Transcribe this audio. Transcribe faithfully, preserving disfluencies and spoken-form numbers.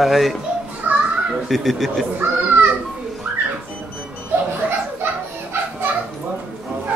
Bye.